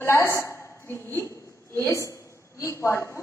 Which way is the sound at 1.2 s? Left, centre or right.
Left.